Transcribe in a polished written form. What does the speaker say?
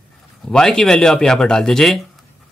Y की value आप यहाँ पर डाल दीजिए।